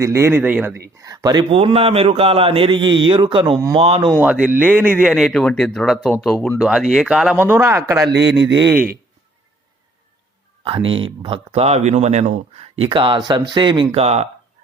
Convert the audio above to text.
లేనిదైనది. పరిపూర్ణ మెరుకాల నెరిగి ఎరుకను మాను, అది లేనిది అనేటువంటి దృఢత్వంతో ఉండు. అది ఏ కాలమందున అక్కడ లేనిదే అని భక్త వినుమనెను. ఇక సంశయం ఇంకా.